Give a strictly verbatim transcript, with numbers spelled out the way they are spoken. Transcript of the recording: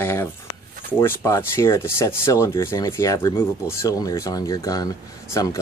I have four spots here to set cylinders in if you have removable cylinders on your gun. Some